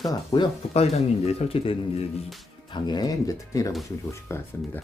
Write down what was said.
것 같고요. 붙박이장이 이제 설치된 이제 이 방의 이제 특징이라고 보시면 좋으실 것 같습니다.